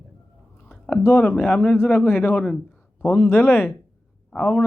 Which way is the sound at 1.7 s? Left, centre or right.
Left.